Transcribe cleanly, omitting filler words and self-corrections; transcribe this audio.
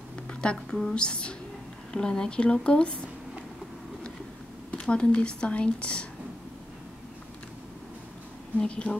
Product Bruce, Nike logos, bottom this side, Nike logo.